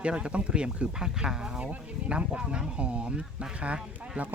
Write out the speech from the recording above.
ที่เราจะต้องเตรียมคือผ้าขาว น้ำอบน้ำหอมนะคะแล้วก็